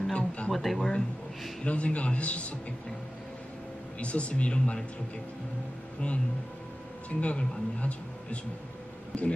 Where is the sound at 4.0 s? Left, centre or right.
Left.